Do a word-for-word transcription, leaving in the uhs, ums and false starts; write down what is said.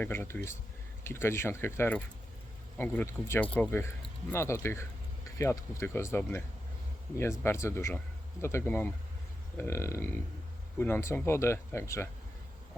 Tego, że tu jest kilkadziesiąt hektarów ogródków działkowych, no to tych kwiatków, tych ozdobnych jest bardzo dużo. Do tego mam yy, płynącą wodę, także.